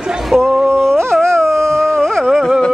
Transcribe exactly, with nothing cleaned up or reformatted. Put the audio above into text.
Oh.